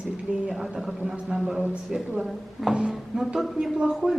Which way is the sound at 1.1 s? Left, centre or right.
Right.